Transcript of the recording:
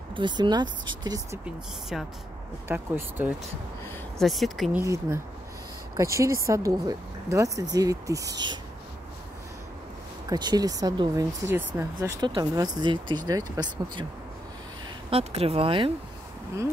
18 450. Вот такой стоит. За сеткой не видно. Качели садовые. 29 тысяч. Качели садовые. Интересно, за что там 29 тысяч? Давайте посмотрим. Открываем.